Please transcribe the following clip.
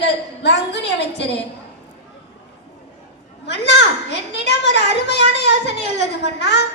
மங்குனி அமைச்சரே. மன்னா, என்னிடம் ஒரு அருமையான யோசனை உள்ளது மன்னா.